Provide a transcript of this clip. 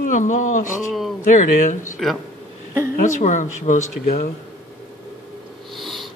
I'm lost. Oh. There it is. Yeah. That's where I'm supposed to go.